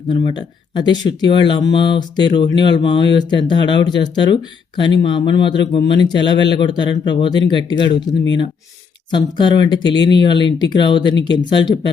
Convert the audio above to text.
అనమాట. అదే శృతి వాళ్ళ అమ్మ వస్తే, రోహిణి వాళ్ళ మామయ్య వస్తే ఎంత హడావుడి చేస్తారు, కానీ మా అమ్మను మాత్రం గుమ్మ నుంచి ఎలా వెళ్ళగొడతారని ప్రభావతిని గట్టిగా అడుగుతుంది మీనా. సంస్కారం అంటే తెలియని వాళ్ళ ఇంటికి రావద్దని నీకు ఎన్నిసార్లు చెప్పాను.